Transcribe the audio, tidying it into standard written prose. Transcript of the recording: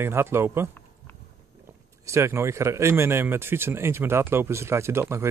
Gaan hardlopen. Sterker nog, ik ga er één meenemen met fietsen en eentje met hardlopen, dus ik laat je dat nog weten.